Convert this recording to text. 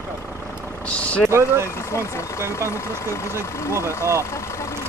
Trzy. Tutaj ze słońcem, tylko jakby pan mógł troszkę wyżej głowę. O.